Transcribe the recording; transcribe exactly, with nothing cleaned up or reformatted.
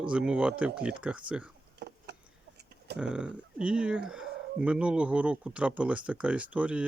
Зимувати в клітках цих. Е, І минулого року трапилась така історія.